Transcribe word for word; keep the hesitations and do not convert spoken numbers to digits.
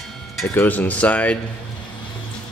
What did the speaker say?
that goes inside.